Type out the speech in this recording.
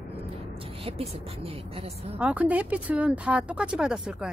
저 햇빛을 받냐에 따라서. 아, 근데 햇빛은 다 똑같이 받았을 거예요.